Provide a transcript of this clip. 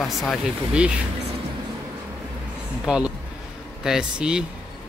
Passagem aí pro bicho. Um Polo TSI.